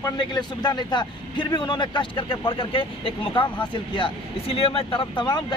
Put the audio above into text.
पढ़ने के लिए सुविधा नहीं था, फिर भी उन्होंने कष्ट करके पढ़ करके एक मुकाम हासिल किया। इसीलिए मैं तमाम।